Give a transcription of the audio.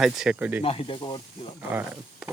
Hai se koi di.